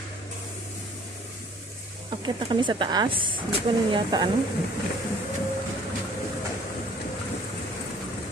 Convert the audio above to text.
Akyat na kami sa taas. Hindi ko na yata ano.